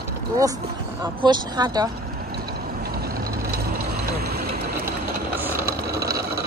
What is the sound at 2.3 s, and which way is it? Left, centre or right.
Vehicle, right.